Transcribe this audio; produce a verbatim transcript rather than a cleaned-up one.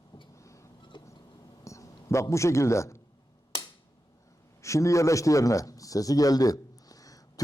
Bak bu şekilde. Şimdi yerleşti yerine. Sesi geldi.